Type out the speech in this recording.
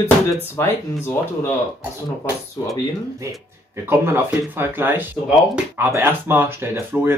Zu der zweiten Sorte, oder hast du noch was zu erwähnen? Nee. Wir kommen dann auf jeden Fall gleich zum Rauchen. Aber erstmal stellt der Flo jetzt